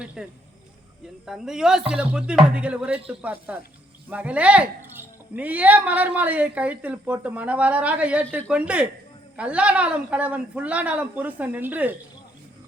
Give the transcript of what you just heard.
விட்டேன். என் தந்தையோ சில புத்திமதிகளை உரைத்து பார்த்தார். மகளே, நீயே மலர் மாலையை கழுத்தில் போட்டு மணவாளராக ஏற்றுக்கொண்டு கல்லானாலும் கணவன் புல்லானாலும் புருஷன் என்று.